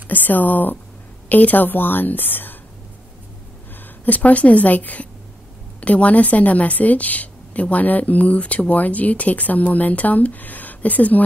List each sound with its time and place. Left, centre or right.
0.1 s a woman's voice: left
4.0 s a woman's voice: left